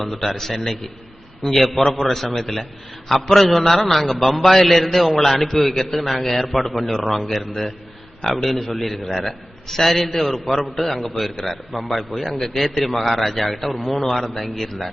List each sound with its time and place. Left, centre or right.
0.0 s a man's voice: centre